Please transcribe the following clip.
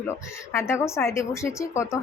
আর দেখো সাইডে বসেছি, কত।